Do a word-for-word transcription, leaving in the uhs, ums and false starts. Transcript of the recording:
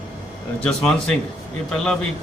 ا، جسونت سنگھ، ایہہ پہلاں وی۔